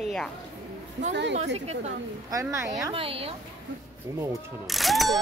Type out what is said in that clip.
망고 맛있겠다. 얼마예요? 얼마예요? 55,000원.